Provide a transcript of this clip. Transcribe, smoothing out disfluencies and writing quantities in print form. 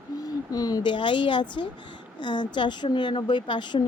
দেয়াই আছে, 499, 500।